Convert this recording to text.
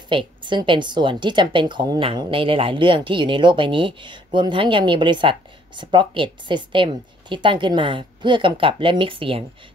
ฟกต์ซึ่งเป็นส่วนที่จำเป็นของหนังในหลาย ๆ เรื่องที่อยู่ในโลกใบนี้ รวมทั้งยังมีบริษัท Sprocket System ที่ตั้งขึ้นมาเพื่อกำกับและ mix เสียง